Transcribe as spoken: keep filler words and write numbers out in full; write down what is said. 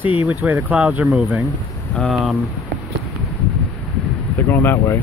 See which way the clouds are moving. Um, they're going that way.